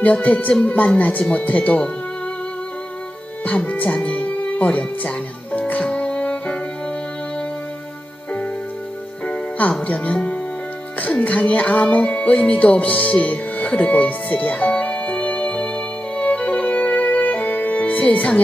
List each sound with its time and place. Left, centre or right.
0.0 s music: left
3.4 s music: left
4.6 s speech: left
5.9 s music: left
9.2 s music: left
9.8 s speech: left
11.0 s music: left